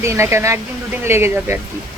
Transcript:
দিই না কেন, একদিন দুদিন লেগে যাবে আর কি।